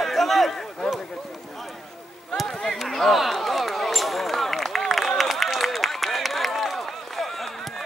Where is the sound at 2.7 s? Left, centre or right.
Centre.